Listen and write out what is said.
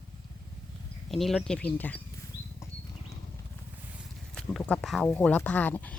อันนี้รถยายพินจ้ะ ดูกะเพราโหระพาเนี่ย